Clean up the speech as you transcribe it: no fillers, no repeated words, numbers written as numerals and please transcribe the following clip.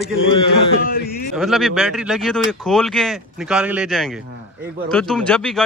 मतलब ये बैटरी लगी है तो ये खोल के निकाल के ले जाएंगे। हाँ, एक बार तो तुम जब भी।